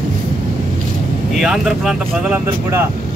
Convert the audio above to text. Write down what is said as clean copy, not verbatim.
ఈ ఆంధ్ర ప్రాంత ప్రజలందరూ కూడా.